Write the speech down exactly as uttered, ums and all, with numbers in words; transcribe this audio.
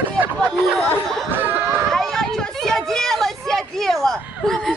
А я что, сидела, сидела.